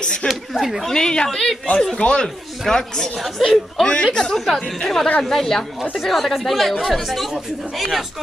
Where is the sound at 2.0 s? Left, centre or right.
Left.